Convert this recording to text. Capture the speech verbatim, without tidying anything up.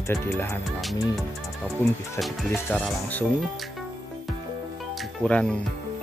Ada di lahan kami ataupun bisa dibeli secara langsung. Ukuran.